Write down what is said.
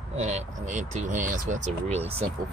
Alright, I need two hands, but that's a really simple